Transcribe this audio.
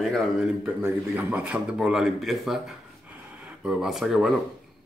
Que también me critican bastante por la limpieza. Lo que pasa que, bueno,